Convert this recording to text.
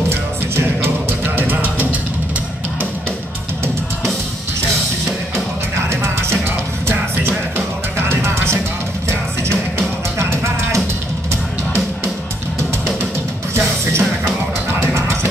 Chtěl si čekout, tak tady máš. Chtěl si čekout, tak tady máš jako. Chtěl si čekout, tak tady máš jako. Chtěl si čekout, tak tady máš. Chtěl si čekout, tak tady máš.